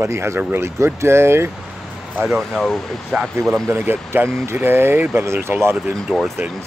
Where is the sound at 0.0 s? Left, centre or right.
Right.